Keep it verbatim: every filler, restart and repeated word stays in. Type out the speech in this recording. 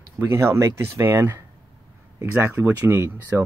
We can help make this van exactly what you need. So.